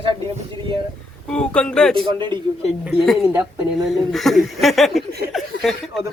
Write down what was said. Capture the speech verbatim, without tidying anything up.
ഷഡ്ഡിനെ പിടിച്ചിരിക്കുകയാണ്. ഓ, കൺഗ്രാറ്റ്സ്. കൊണ്ടിരിക്കും. ഷെഡിയല്ലേ നിന്റെ അപ്പനെ? ഒന്ന്.